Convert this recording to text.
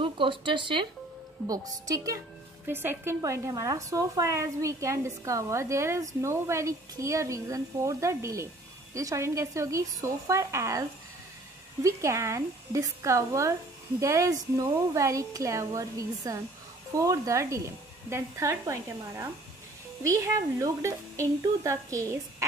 Worcestershire books, ठीक है। फिर second point है हमारा, so far as we can discover there is no very clear reason for the delay. ये shorthand कैसे होगी? So far as we can discover there is no very clever reason for the delay. Then third point है हमारा, we have looked into the case.